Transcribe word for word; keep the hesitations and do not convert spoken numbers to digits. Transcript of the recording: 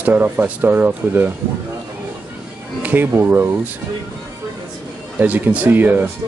Start off, I started off with a cable rows. As you can see, uh,